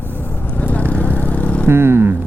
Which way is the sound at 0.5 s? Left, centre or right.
Left.